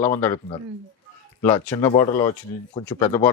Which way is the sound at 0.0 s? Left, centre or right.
Centre.